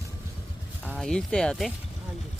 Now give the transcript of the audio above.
아, 일 세야 돼? 안 돼.